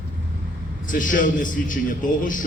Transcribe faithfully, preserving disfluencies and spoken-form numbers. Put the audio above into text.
Це ще одне свідчення того, що